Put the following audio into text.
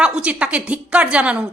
উচিত, তাকে ধিক্কার জানানো।